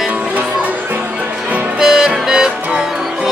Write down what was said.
Verme junto.